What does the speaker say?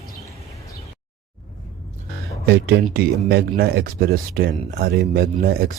এই ট্রেনটি মেঘনা এক্সপ্রেস ট্রেন। আর এই মেঘনা।